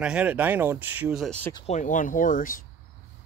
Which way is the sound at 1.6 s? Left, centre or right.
Left.